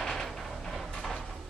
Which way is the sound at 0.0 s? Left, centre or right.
Centre.